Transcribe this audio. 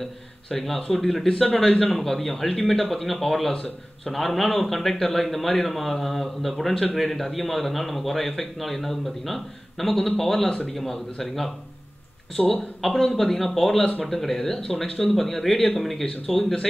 சரிங்களா? ஸோ இதில் டிஸ்அட்வான்டேஜ் தான் நமக்கு அதிகம். அல்டிமேட்டாக பார்த்தீங்கன்னா power loss. So நார்மலான ஒரு கண்டக்டரில் இந்த மாதிரி நம்ம அந்த பொட்டன்ஷியல் கிரேடியன்ட் அதிகமாகிறதுனால நமக்கு வர எஃபெக்ட்னால என்ன ஆகுதுன்னு பார்த்தீங்கன்னா நமக்கு வந்து பவர் லாஸ் அதிகமாகுது, சரிங்களா? ஸோ அப்புறம் வந்து பார்த்தீங்கன்னா பவர் லாஸ் மட்டும் கிடையாது. ஸோ நெக்ஸ்ட் வந்து பார்த்தீங்கன்னா radio communication. So இந்த